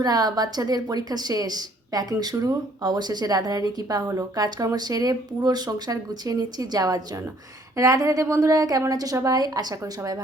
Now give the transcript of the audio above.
বাচ্চাদের পরীক্ষা শেষ, প্যাকিং শুরু। অবশেষে রাধারানী কৃপা হলো, কাজকর্ম সেরে পুরো সংসার গুছিয়ে নিচ্ছি যাওয়ার জন্য। রাধে রাধে বন্ধুরা, কেমন আছে সবাই? আশা করি সবাই।